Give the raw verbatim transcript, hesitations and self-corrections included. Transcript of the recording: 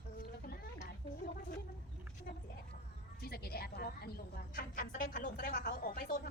เออ แล้วคนหลายหลาย โอ้ยลงมาทุเรียนมันมันสิแอ ศรีสะเกษแออัดกว่าอันนี้ลงกว่า คันคันแสดงคันลงแสดงว่าเขาออกไปโซนทาง